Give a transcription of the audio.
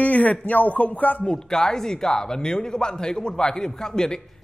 Y hệt nhau không khác một cái gì cả. Và nếu như các bạn thấy có một vài cái điểm khác biệt ấy.